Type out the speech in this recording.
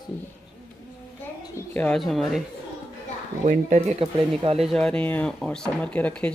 ठीक है, आज हमारे विंटर के कपड़े निकाले जा रहे हैं और समर के रखे।